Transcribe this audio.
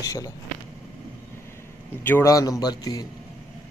माशाल्लाह। जोड़ा नंबर 3।